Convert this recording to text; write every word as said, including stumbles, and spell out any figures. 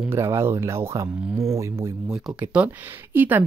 Un grabado en la hoja muy, muy, muy coquetón. Y también